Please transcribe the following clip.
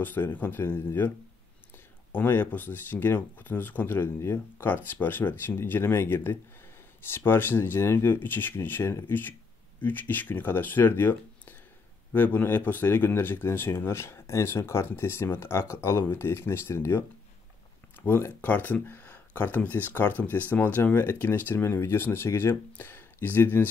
E-postayı kontrol edin diyor. Onay e-postası için gelen kutunuzu kontrol edin diyor. Kart siparişi verdik. Şimdi incelemeye girdi. Siparişiniz inceleniyor diyor. 3 iş günü 3 iş günü kadar sürer diyor. Ve bunu e-postayla göndereceklerini söylüyorlar. En son kartın teslimatı alım ve etkinleştirin diyor. Bu kartımı teslim alacağım ve etkinleştirmenin videosunu da çekeceğim. İzlediğiniz